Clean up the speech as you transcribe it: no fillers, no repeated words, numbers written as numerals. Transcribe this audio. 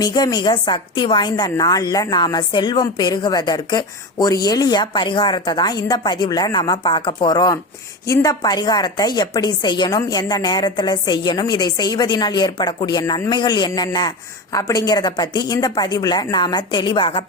மிக மிக சக்தி வாய்ந்த நாள்ல நாம செல்வம் பெருகுவதற்கு ஒரு எளிய பரிகாரத்தை தான் இந்த பதிவுல நாம பார்க்க போறோம். இந்த பரிகாரத்தை எப்படி செய்யணும், எந்த நேரத்துல செய்யணும், இதை செய்வதனால் ஏற்படக்கூடிய நன்மைகள் என்னென்ன அப்படிங்கிறத பத்தி இந்த பதிவுல நாம தெளிவாக